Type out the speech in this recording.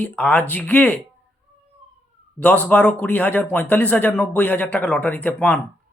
আজকে 10, 12, 20 হাজার, 45,000, 90,000 টাকা লটারিতে পান।